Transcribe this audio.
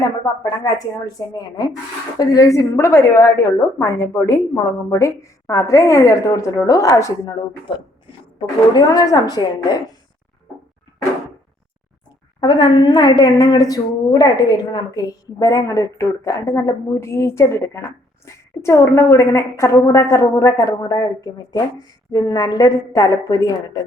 നമ്മൾ പപ്പടം കാച്ചിയ വെളിച്ചെണ്ണയാണ്. അപ്പോൾ ഇതിലൊരു സിമ്പിൾ പരിപാടിയുള്ളൂ. മഞ്ഞൾപ്പൊടി മുളകും പൊടി മാത്രമേ ഞാൻ ചേർത്ത് കൊടുത്തിട്ടുള്ളൂ. ആവശ്യത്തിനുള്ള ഉപ്പ്. അപ്പോൾ കൂടിയോന്നൊരു സംശയമുണ്ട്. അപ്പോൾ നന്നായിട്ട് എണ്ണ അങ്ങോട്ട് ചൂടായിട്ട് വരുമ്പോൾ നമുക്ക് ഇവരെ അങ്ങോട്ട് ഇട്ട് കൊടുക്കുക. എന്നിട്ട് നല്ല മുരിച്ചെടുക്കണം. ചോറിന്റെ കൂടെ ഇങ്ങനെ കറുമുറ കറുമുറ കറുമുറ കഴിക്കാൻ പറ്റിയ ഇത് നല്ലൊരു തലപ്പൊരിയാണ് കേട്ടോ.